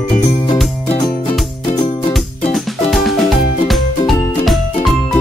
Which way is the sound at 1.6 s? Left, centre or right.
Centre.